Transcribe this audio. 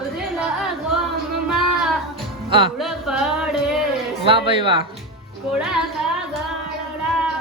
ગોમમાં ધૂળ પડે. વાહ ભાઈ વાહ. ઘોડા.